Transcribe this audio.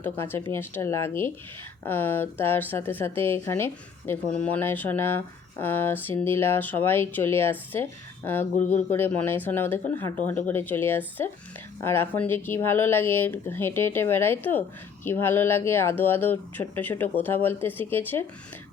তো কাঁচা পেঁয়াজটা লাগে। তার সাথে সাথে এখানে দেখুন মনাইসোনা, সিন্দিলা সবাই চলে আসছে। গুড়গুড় করে মনাইসোনাও দেখুন হাঁটু হাঁটু করে চলে আসছে। আর এখন যে কি ভালো লাগে, হেঁটে হেঁটে বেড়ায় তো কি ভালো লাগে, আদো আদো ছোট্ট ছোট্ট কথা বলতে শিখেছে।